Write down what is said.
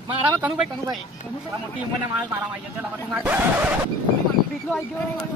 મારામાં કનુભાઈ, કનુભાઈ, આ મોટી ઉંમરના માણસ મારામાં આવી ગયો. ચલો, હવે તું માર. એટલો આવી ગયો.